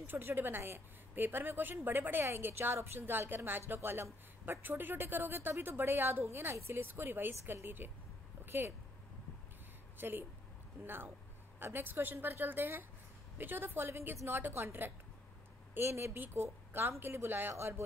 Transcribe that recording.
छोटे छोटे बनाए हैं, पेपर में क्वेश्चन बड़े बड़े आएंगे, चार ऑप्शन डालकर match the column, but छोटे छोटे करोगे तभी तो बड़े याद होंगे ना, इसीलिए इसको रिवाइज कर लीजिए। ओके, चलिए नाउ अब नेक्स्ट क्वेश्चन पर चलते हैं। Which of the following is not a contract? A ने बी को काम के लिए बुलाया और